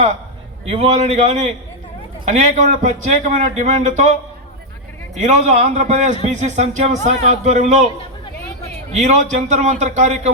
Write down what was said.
ఇవ్వాలని కానీ అనేకమైన ప్రత్యేకమైన డిమాండ్తో ఈరోజు ఆంధ్రప్రదేశ్ బీసీ సంక్షేమ శాఖ ఆధ్వర్యంలో ఈరోజు జంతర్ మంతర్ కార్యక్రమం.